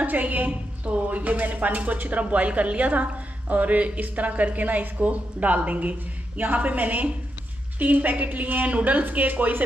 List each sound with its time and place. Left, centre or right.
0.0 s a woman's voice: right